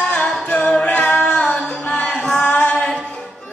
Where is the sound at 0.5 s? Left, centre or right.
Left.